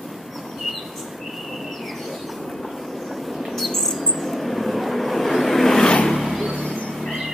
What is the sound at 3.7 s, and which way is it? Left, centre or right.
Vehicle, centre.